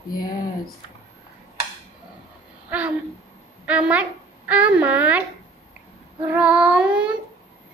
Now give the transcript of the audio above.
Yes. Amat amat round.